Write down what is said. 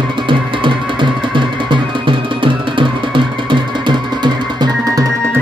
(no speech)